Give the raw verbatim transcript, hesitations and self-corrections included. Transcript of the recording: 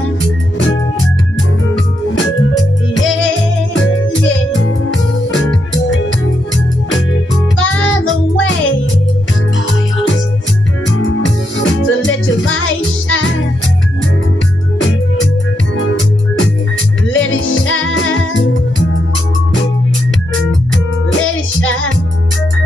Yeah, yeah. Find a way to let your light shine. Let it shine. Let it shine.